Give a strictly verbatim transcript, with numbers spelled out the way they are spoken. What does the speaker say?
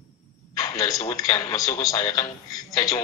Nggak disebutkan. Maksudku saya kan saya cuma.